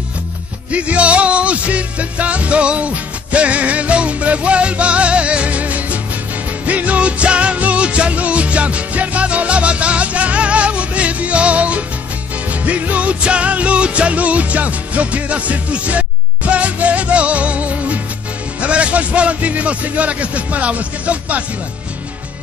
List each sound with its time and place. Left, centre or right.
0.7 s music: right